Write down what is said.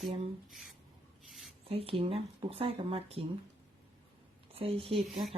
ตรียม ใส่ขิงนะลูกไส้กับมาขิง ใส่ชีสนะคะ